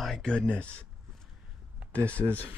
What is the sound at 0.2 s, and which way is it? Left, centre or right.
Speech, left.